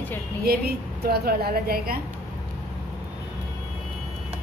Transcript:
चटनी ये भी थोड़ा थोड़ा डाला जाएगा।